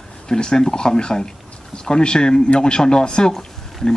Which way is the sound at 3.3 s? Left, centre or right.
Left.